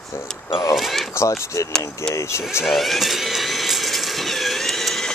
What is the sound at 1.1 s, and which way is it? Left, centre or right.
Speech, left.